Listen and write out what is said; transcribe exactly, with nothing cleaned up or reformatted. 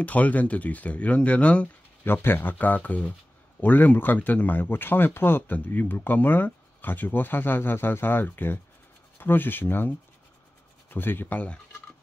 덜 된 데도 있어요. 이런 데는 옆에 아까 그 원래 물감 있던 데 말고 처음에 풀어졌던 이 물감을 가지고 살살살살살 이렇게 풀어주시면 도색이 빨라요.